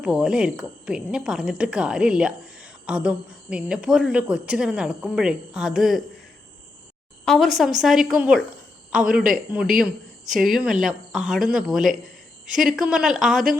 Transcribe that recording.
പോലെ ആയിരിക്കും. പിന്നെ പറഞ്ഞിട്ട് കാര്യമില്ല. അതും നിന്നെപ്പോലുള്ള കൊച്ചിങ്ങനെ നടക്കുമ്പോഴേ അത്. അവർ സംസാരിക്കുമ്പോൾ അവരുടെ മുടിയും ചെവിയുമെല്ലാം ആടുന്ന പോലെ. ശരിക്കും പറഞ്ഞാൽ ആദ്യം.